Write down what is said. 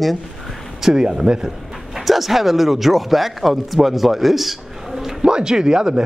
To the other method. It does have a little drawback on ones like this. Mind you, the other method.